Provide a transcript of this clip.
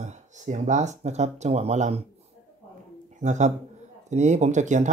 เสียงบลัสนะครับจังหวะหมอลำ นะครับทีนี้ผมจะเขียน